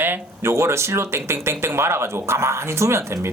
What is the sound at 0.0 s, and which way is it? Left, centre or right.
A man's voice, right.